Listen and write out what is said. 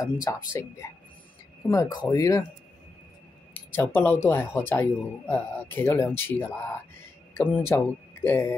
錦習性嘅。咁啊，佢咧就不嬲都係何澤堯騎咗兩次㗎啦。咁就。